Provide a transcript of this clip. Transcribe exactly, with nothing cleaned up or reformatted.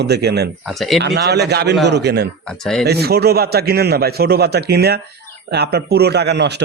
মধ্যে কেনেন। আচ্ছা, এর আর না হলে গাভিন গরু কেনেন। আচ্ছা, এই ছোট বাচ্চা কিনেন না ভাই, ছোট বাচ্চা কিনে আপনার পুরো টাকা নষ্ট।